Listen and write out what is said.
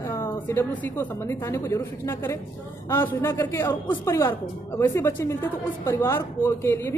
CWC को, संबंधित थाने को जरूर सूचना करें। सूचना करके और उस परिवार को वैसे बच्चे मिलते तो उस परिवार को के लिए भी।